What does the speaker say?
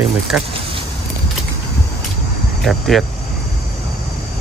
Mới cắt đẹp tuyệt.